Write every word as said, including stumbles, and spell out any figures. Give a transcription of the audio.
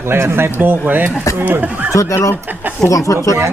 แล้วใส่โป๊กไว้ สดอารมณ์ผู้กองสดสด